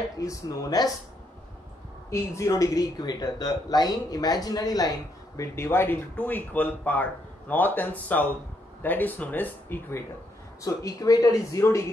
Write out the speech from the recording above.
Is known as 0 degree equator. The line, imaginary line, will divide into two equal parts, north and south, that is known as equator. So equator is 0 degree.